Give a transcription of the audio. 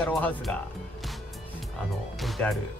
ガローハウスが置いてある。